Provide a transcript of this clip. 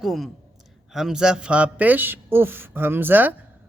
কুম, হামজা ফা পেশ উফ, হামজা।